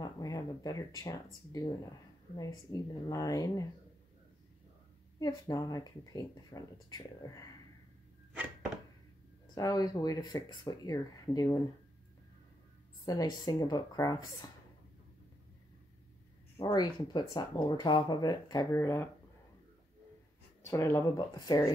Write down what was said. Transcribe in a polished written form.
That we have a better chance of doing a nice even line. If not, I can paint the front of the trailer. It's always a way to fix what you're doing. It's the nice thing about crafts. Or you can put something over top of it, cover it up. That's what I love about the fairy.